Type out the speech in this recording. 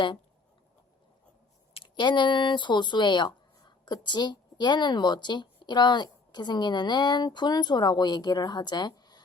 얘는 소수예요. 그치? 얘는 뭐지? 이렇게 생긴 애는 분수라고 얘기를 하지.